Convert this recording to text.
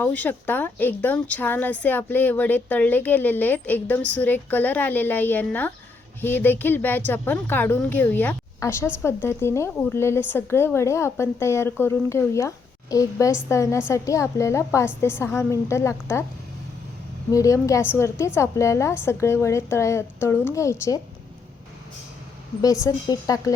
पाहू शकता, एकदम छान असे आपले हे वडे तळले गेलेले आहेत. एकदम सुरेख कलर आलेला आहे यांना. ही देखील बॅच आपण काढून घेऊया. अशाच पद्धतीने उरलेले सगळे वडे आपण तयार करून घेऊया. एक बॅच तळण्यासाठी आपल्याला 5 ते 6 मिनटं लागतात. मीडियम गॅसवरतीच आपल्याला सगळे वडे तळून घ्यायचे. बेसन पीठ टाकले.